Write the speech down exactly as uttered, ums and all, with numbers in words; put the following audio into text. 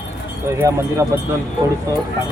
तर ह्या मंदिराबद्दल थोडंसं सांगा.